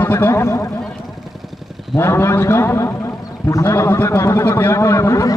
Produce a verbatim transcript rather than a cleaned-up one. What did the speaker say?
Ball boys ko football abu te ko abu ko tiya ko।